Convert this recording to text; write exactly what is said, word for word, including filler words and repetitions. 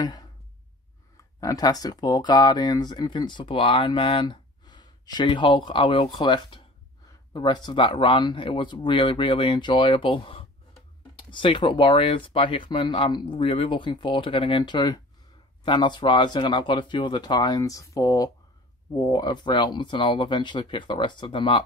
Fantastic Four, Guardians, Invincible Iron Man, She-Hulk. I will collect the rest of that run. It was really, really enjoyable. Secret Warriors by Hickman, I'm really looking forward to getting into. Thanos Rising, and I've got a few of the tie-ins for War of Realms, and I'll eventually pick the rest of them up.